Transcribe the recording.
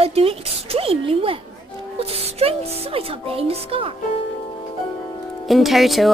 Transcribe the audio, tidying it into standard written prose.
Are doing extremely well. What a strange sight up there in the sky. In total,